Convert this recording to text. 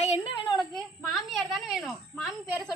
என்ன வேணும் உனக்கு? மாமியார் தானே வேணும். மாமி பேரை.